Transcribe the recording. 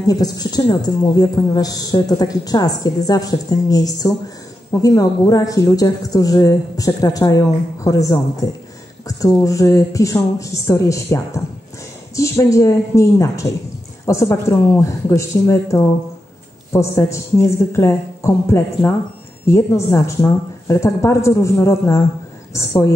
Nie bez przyczyny o tym mówię, ponieważ to taki czas, kiedy zawsze w tym miejscu mówimy o górach i ludziach, którzy przekraczają horyzonty, którzy piszą historię świata. Dziś będzie nie inaczej. Osoba, którą gościmy, to postać niezwykle kompletna, jednoznaczna, ale tak bardzo różnorodna w swojej